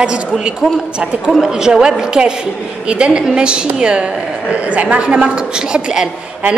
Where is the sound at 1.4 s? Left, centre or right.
Centre.